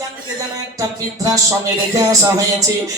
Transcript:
যেন একটা বৃদ্ধাশ্রমে রেখে আসা হয়েছে।